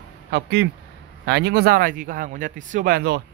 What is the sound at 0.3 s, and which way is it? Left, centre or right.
Speech, right.